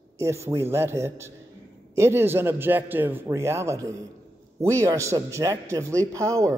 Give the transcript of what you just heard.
If we let it. It is an objective reality. We are subjectively powerless.